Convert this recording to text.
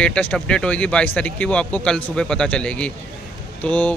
Latest update होगी 22 तारीख की, वो आपको कल सुबह पता चलेगी। तो।